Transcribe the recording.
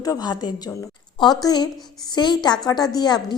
ভাতের জন্য। অতএব সেই টাকাটা দিয়ে আপনি